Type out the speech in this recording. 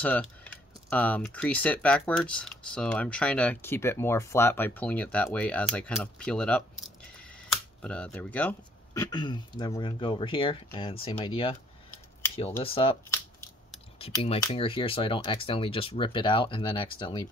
To crease it backwards, so I'm trying to keep it more flat by pulling it that way as I kind of peel it up. But there we go. Then we're going to go over here and same idea, peel this up, keeping my finger here so I don't accidentally just rip it out and then accidentally